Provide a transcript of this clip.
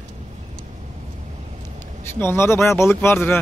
Şimdi onlarda bayağı balık vardır ha.